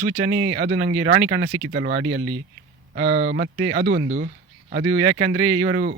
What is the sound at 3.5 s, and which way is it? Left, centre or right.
Speech, right.